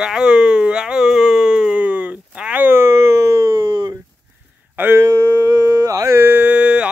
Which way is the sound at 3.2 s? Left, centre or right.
Right.